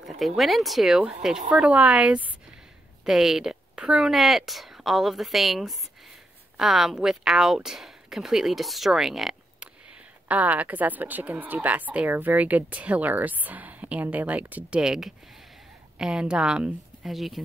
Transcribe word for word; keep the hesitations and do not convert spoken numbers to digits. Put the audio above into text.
That they went into, they'd fertilize, they'd prune it, all of the things, um, without completely destroying it. Uh, 'cause that's what chickens do best. They are very good tillers and they like to dig. And, um, as you can